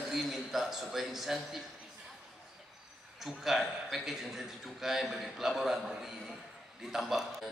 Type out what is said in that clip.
Negeri minta supaya insentif cukai, pakej insentif cukai bagi pelaburan negeri ini ditambah.